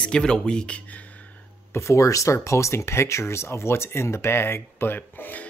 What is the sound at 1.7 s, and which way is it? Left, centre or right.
Speech, left.